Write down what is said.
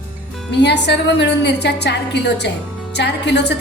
मी ह्या सर्व मिळून मिरच्या 4 किलोच्या आहेत. 4 किलोचं.